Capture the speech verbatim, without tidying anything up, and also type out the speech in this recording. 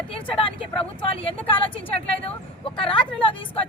తీర్చడానికి ప్రభుత్వాలు ఎందుకు ఆలోచించట్లేదు? ఒక్క రాత్రిలో తీసుకొచ్చి.